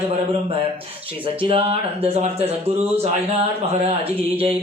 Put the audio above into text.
பரபிரம்ம ஸ்ரீ சச்சிதானந்த சமர்த்த சத்குரு சாய்நாத் மகாராஜ் கி ஜெய்.